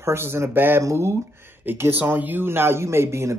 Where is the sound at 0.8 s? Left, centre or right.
Right.